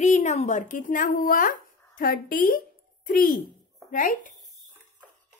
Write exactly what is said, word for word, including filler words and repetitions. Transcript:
Three number कितना हुआ? Thirty three, right.